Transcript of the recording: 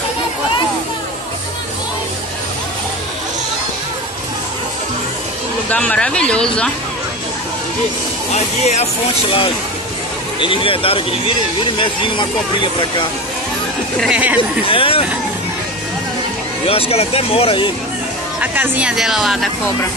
Lugar maravilhoso, ó. Ali é a fonte lá. Eles vedaram que vira e mexe vinha uma cobrinha pra cá. Credo. É. Eu acho que ela até mora aí. A casinha dela lá, da cobra.